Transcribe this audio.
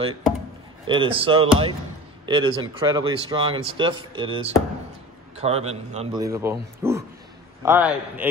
It is so light. It is incredibly strong and stiff. It is carbon, unbelievable. Whew. All right.